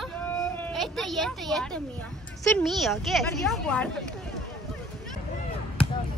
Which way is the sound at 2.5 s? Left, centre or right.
Centre.